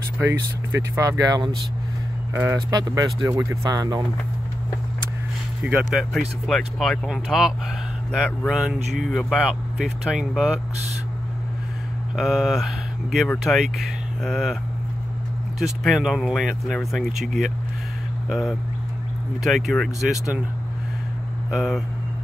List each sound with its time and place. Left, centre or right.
0.2 s speech: right
1.1 s speech: right
2.5 s speech: right
5.6 s speech: centre
6.1 s speech: centre
12.2 s speech: centre
15.6 s speech: centre
21.5 s speech: centre